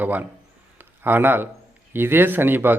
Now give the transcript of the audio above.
பகவான். ஆனால் இதே சனி.